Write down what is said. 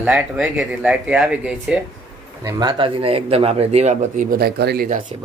Light વહી ગઈ હતી, લાઇટ આવી ગઈ છે અને માતાજીને એકદમ આપણે દીવાબત્તી બધા કરી લીધા છે.